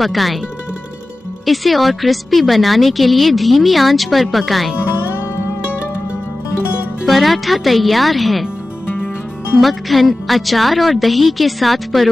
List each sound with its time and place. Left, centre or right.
0.0 s a woman's voice: centre
1.4 s a woman's voice: centre
4.7 s music: left
7.1 s a woman's voice: centre
9.6 s a woman's voice: centre